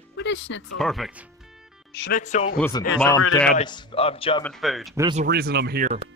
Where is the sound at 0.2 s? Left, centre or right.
Left.